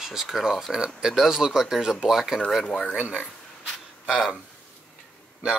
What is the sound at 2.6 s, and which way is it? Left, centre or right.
Speech, left.